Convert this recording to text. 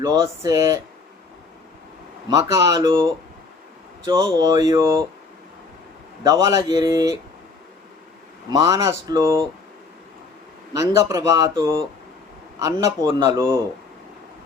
లోసే, మకాలు, చోఓయు, Dhavalagiri, Manaslu, నంగప్రభాతు, అన్నపూర్ణలు.